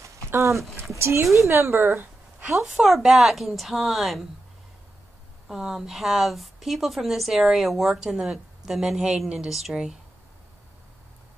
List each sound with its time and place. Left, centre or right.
0.3 s speech: right
2.5 s a woman's voice: centre
5.5 s a woman's voice: centre